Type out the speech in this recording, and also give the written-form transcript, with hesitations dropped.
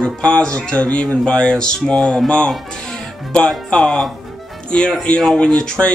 To positive, even by a small amount. But you know, when you trade